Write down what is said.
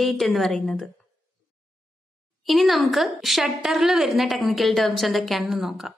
Gate എന്ന് പറയുന്നത്. ഇനി നമുക്ക് ഷട്ടറിൽ വരുന്ന ടെക്നിക്കൽ ടേംസ് എന്തൊക്കെയാണെന്ന് നോക്കാം.